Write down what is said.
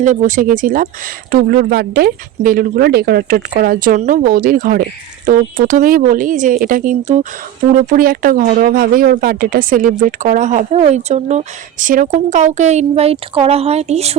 বসে গেছিলাম টুবলুর birthday বেলুনগুলো decorated করার জন্য বৌদির ঘরে। তো প্রথমেই বলি যে এটা কিন্তু পুরোপুরি একটা ঘরোয়াভাবেই ওর বার্থডেটা সেলিব্রেট করা হবে, ওই জন্য সেরকম কাউকে ইনভাইট করা হয়নি।